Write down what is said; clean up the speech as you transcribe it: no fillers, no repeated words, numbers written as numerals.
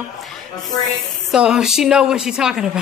So she know what she's talking about.